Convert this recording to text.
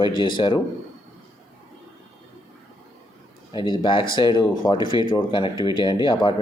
Provide చేశారు. And ఇది back side 40 feet road connectivity అండి. అపార్ట్మెంట్.